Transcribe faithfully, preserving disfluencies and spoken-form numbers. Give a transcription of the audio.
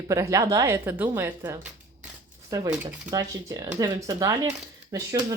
Переглядаєте, думаєте, все вийде. Значить, дивимося далі. На що.